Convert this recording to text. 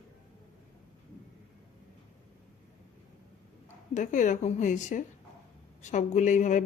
দেখো এরকম হয়েছে, সবগুলো এইভাবে।